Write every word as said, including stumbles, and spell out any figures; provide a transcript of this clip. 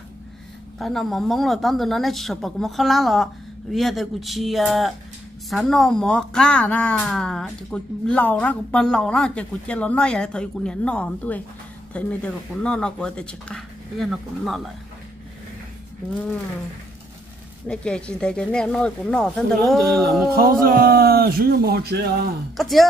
Cái nó mong mong là当时nó này sợ bảo cũng khó lá rồi vì thế cũng chỉ sáng nó mò cá nè, chỉ cũng lâu nó cũng bao lâu nó chỉ cũng chỉ là nói vậy thôi cũng nhớ nó tôi thấy này thì cũng nó nó cũng để chết cá bây giờ nó cũng nó lại ừ này chị chị thấy cái này nó cũng nó thân đó là một khó ra sử dụng mà học啊。 cái gì?